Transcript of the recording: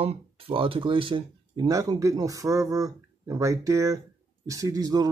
For articulation, you're not going to get no further than right there. You see these little